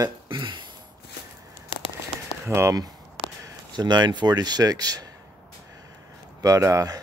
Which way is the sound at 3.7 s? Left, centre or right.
Right.